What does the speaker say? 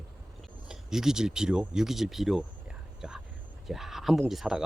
유기질 비료 한 봉지 사다가.